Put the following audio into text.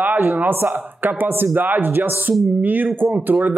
Na nossa capacidade de assumir o controle.